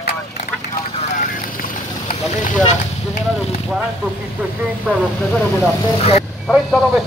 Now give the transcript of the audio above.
La media generale di 40.500 all'occasione della terza 39.